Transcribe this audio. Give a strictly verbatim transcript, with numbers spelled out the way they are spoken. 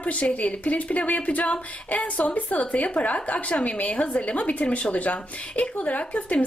Şehriyeli pirinç pilavı yapacağım. En son bir salata yaparak akşam yemeği hazırlığımı bitirmiş olacağım. İlk olarak köftemizi